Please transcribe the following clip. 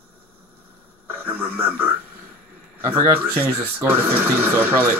And remember, I forgot to change the score to 15, so I'll probably